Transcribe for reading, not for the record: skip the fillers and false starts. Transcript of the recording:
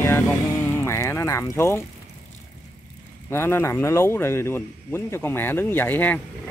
Con mẹ nó nằm xuống, nó nằm nó lú rồi mình quýnh cho con mẹ đứng dậy ha.